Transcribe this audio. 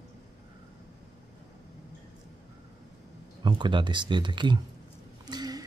Vamos cuidar desse dedo aqui?